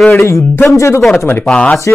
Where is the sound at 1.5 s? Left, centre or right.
Centre.